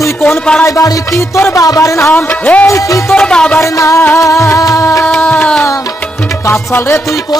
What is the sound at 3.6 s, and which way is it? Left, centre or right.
Music, left.